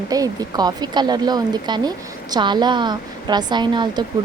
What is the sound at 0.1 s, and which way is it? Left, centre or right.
Speech, centre.